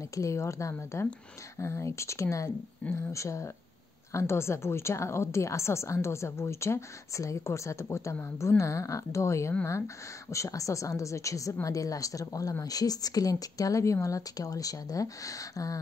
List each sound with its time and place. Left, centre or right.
0.1 s a woman's voice: left